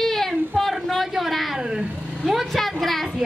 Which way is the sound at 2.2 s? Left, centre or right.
Centre.